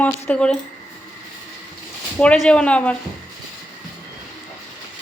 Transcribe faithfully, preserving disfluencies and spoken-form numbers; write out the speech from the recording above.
আস্তে করে, পড়ে যেও না আবার।